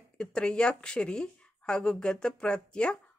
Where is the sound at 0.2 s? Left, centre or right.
Centre.